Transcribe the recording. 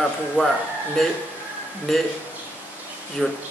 พูดว่า เนะ เนะ หยุด